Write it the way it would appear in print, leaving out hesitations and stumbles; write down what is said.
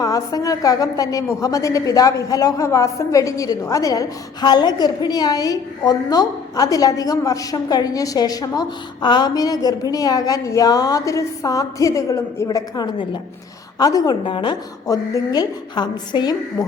മാസങ്ങൾക്കകം തന്നെ മുഹമ്മദിന്റെ പിതാവ് ഇഹലോകവാസം വെടിഞ്ഞിരുന്നു. അതിനാൽ ഹല ഗർഭിണിയായി ഒന്നോ അതിലധികം വർഷം കഴിഞ്ഞ ശേഷമോ ആമിന ഗർഭിണിയാകാൻ യാതൊരു സാധ്യതകളും ഇവിടെ കാണുന്നില്ല. അതുകൊണ്ടാണ് ഒന്നുകിൽ ഹംസയും